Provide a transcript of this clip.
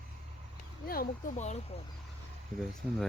એ અમુક તો બળ પડે. છે ને.